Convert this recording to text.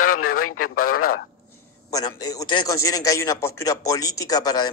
De 20 empadronadas. Bueno, ¿ustedes consideran que hay una postura política para